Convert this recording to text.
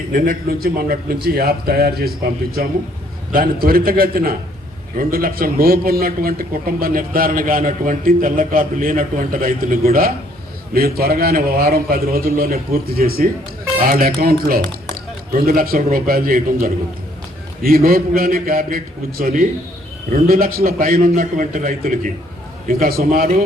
నిన్నటి నుంచి మొన్నటి నుంచి యాప్ తయారు చేసి పంపించాము. దాన్ని త్వరితగతిన 2 లక్షల లోపు ఉన్నటువంటి కుటుంబ నిర్ధారణ కానటువంటి తెల్ల కార్డు లేనటువంటి రైతులు కూడా మేము త్వరగానే వారం 10 రోజుల్లోనే పూర్తి చేసి వాళ్ళ అకౌంట్లో 2 లక్షల రూపాయలు చేయటం జరుగుతుంది. ఈ లోపుగానే క్యాబినెట్ కూర్చొని 2 లక్షల పైన ఉన్నటువంటి రైతులకి ఇంకా సుమారు.